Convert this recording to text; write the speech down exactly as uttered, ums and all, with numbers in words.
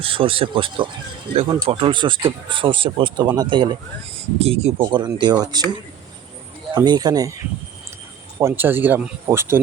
সর্ষে পোস্ত। দেখুন, পটল সর্ষে সর্ষে পোস্ত বানাতে গেলে কী কী উপকরণ দেওয়া হচ্ছে। আমি এখানে পঞ্চাশ গ্রাম পোস্ত।